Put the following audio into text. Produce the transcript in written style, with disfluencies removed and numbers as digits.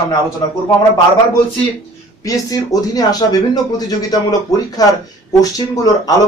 সামনে আলোচনা করব। আমরা বারবার বলছি, পিএসসির অধীনে আসা বিভিন্ন প্রতিযোগিতামূলক পরীক্ষার কোশ্চেনগুলোর আলোক।